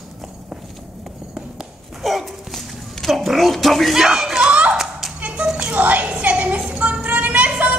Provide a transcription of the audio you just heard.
Oh, brutto vigliacco! Vedo che tutti voi siete messi contro di me solo.